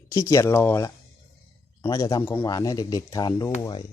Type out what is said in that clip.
ขี้เกียจรอละ ว่าจะทำของหวานให้เด็กๆทานด้วย